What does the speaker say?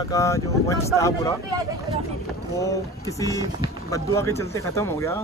का जो वंश था पूरा वो किसी बद्दुआ के चलते ख़त्म हो गया।